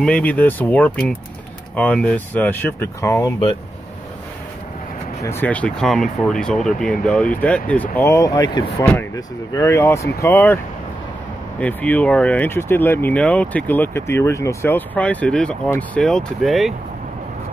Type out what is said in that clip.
Maybe this warping on this shifter column, but that's actually common for these older BMWs. That is all I could find. This is a very awesome car. If you are interested, let me know. Take a look at the original sales price. It is on sale today.